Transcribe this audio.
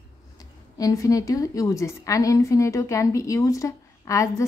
Infinitive uses. An infinitive can be used as the